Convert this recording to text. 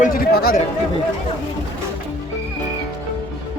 বলছি ফাঁকা দেখ।